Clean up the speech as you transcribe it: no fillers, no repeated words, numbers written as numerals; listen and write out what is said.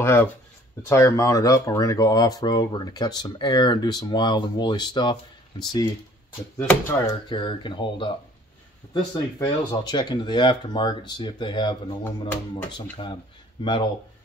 Have the tire mounted up and we're going to go off-road. We're going to catch some air and do some wild and woolly stuff and see if this tire carrier can hold up. If this thing fails, I'll check into the aftermarket to see if they have an aluminum or some kind of metal.